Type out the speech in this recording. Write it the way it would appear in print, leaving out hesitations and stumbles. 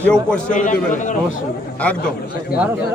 কেউ পয়সা দেবে না। অবশ্যই। একদম।